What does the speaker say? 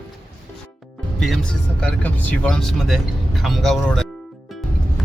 PMCचा कार्यक्रम शिवांशमध्ये आहे, खामगाव रोड आहे.